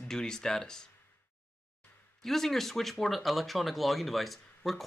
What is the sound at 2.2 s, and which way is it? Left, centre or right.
Speech, centre.